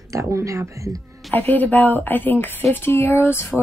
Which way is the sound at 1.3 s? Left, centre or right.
Left.